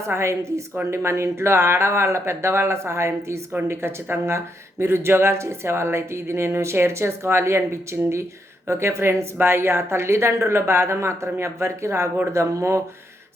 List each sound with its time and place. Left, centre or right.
0.0 s speech: right